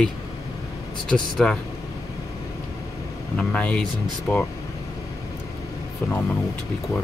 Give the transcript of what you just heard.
It's just an amazing spot. Phenomenal, to be quite